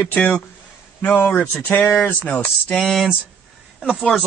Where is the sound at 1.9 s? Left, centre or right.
Left.